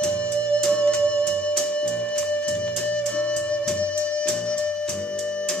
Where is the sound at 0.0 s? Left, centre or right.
Centre.